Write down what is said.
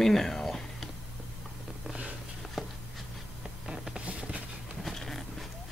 Me now.